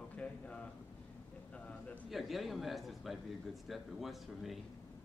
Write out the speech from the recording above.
Okay, that's Yeah, getting a master's might be a good step. It was for me.